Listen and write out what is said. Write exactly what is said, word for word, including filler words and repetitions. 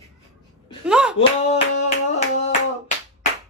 No. Wow.